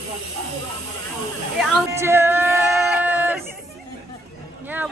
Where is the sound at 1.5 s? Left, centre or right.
Centre.